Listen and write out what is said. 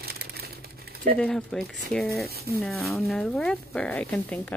Do they have wigs here? No, nowhere where I can think of.